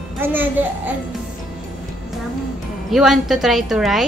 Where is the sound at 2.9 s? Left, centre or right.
Centre.